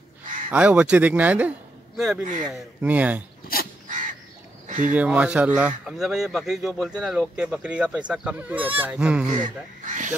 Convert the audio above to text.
आए हो बच्चे देखने आए थे? नहीं, अभी नहीं आए। नहीं आए, ठीक है, माशाल्लाह। हमजा भाई, ये बकरी जो बोलते हैं ना लोग के बकरी का पैसा कम क्यों रहता है, कम क्यों रहता है? जब।